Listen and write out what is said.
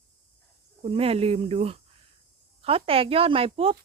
คุณแม่ลืมดู เขาแตกยอดใหม่ปุ๊บ